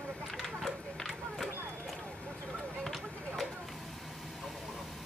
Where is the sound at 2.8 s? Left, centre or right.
Centre.